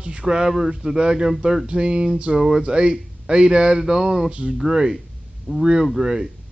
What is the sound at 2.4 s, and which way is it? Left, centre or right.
Speech, centre.